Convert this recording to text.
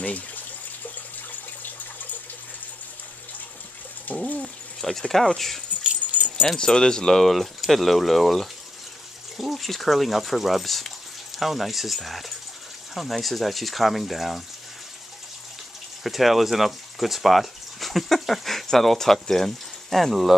Me. Ooh, she likes the couch. And so does Lowell. Hello, Lowell. Ooh, she's curling up for rubs. How nice is that? How nice is that? She's calming down. Her tail is in a good spot. It's not all tucked in. And